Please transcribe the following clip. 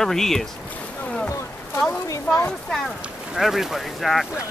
Wherever he is. Follow Sarah. Everybody, exactly.